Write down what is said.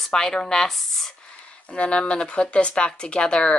Spider nests. And then I'm going to put this back together.